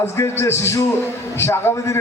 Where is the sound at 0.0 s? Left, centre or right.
Left.